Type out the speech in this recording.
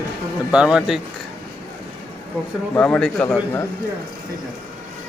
বার্মাটিক, বার্মাটিক colour না?